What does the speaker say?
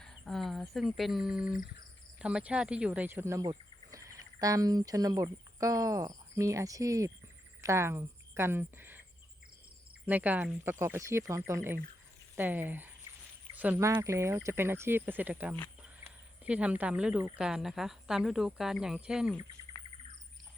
ซึ่งเป็น ธรรมชาติที่อยู่ในชนบท ตามชนบทก็มีอาชีพต่างกัน ในการประกอบอาชีพของตนเอง แต่ ส่วนมากแล้วจะเป็นอาชีพเกษตรกรรม ที่ทำตามฤดูกาลนะคะ ตามฤดูกาลอย่างเช่น